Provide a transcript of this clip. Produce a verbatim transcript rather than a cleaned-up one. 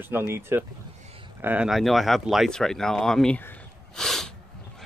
There's no need to. And I know I have lights right now on me.